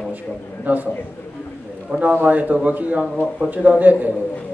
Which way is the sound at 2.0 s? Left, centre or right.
Right.